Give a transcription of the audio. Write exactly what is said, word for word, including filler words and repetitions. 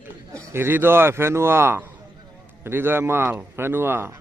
হৃদয় ফেনুয়া, হৃদয় মাল ফেনুয়া।